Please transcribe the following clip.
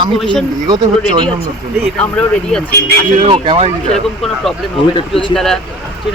Commission পুরো ready আছে, আমরাও রেডি আছি। আশা করি সেরকম কোনো প্রবলেম হবে না যদি তারা।